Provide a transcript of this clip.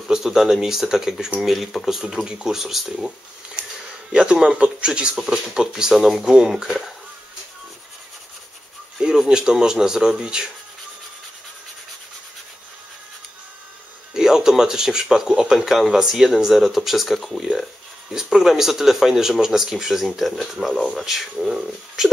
Po prostu dane miejsce, tak jakbyśmy mieli po prostu drugi kursor z tyłu. Ja tu mam pod przycisk po prostu podpisaną gumkę. I również to można zrobić. I automatycznie w przypadku Open Canvas 1.0 to przeskakuje. Program jest o tyle fajny, że można z kimś przez internet malować.